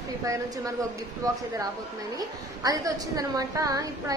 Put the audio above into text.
Free fire నుంచి మనకు ఒక గిఫ్ట్ బాక్స్ అయితే రాబోతుందని అదైతే వచ్చిందనమాట. ఇప్పుడు.